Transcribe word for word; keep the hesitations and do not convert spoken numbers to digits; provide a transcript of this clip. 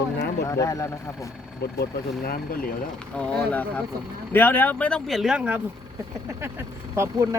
สมน้ำบดบด ได้แล้วนะครับผม บดบดผสมน้ำก็เหลวแล้ว อ๋อเหรอครับผมเดี๋ยวเดี๋ยวไม่ต้องเปลี่ยนเรื่องครับ ขอบคุณนะ